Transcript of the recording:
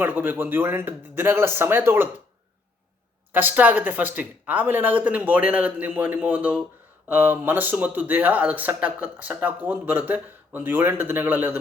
ಮಾಡ್ಕೋಬೇಕು. ಒಂದು 7-8 ದಿನಗಳ ಸಮಯ ತೊಗೊಳುತ್ತೆ, ಕಷ್ಟ ಆಗುತ್ತೆ ಫಸ್ಟಿಗೆ. ಆಮೇಲೆ ಏನಾಗುತ್ತೆ, ನಿಮ್ಮ ಬಾಡಿ ಏನಾಗುತ್ತೆ, ನಿಮ್ಮ ಒಂದು ಮನಸ್ಸು ಮತ್ತು ದೇಹ ಅದಕ್ಕೆ ಸೆಟ್ ಹಾಕೊಂತ ಬರುತ್ತೆ. ಒಂದು 7-8 ದಿನಗಳಲ್ಲಿ ಅದು.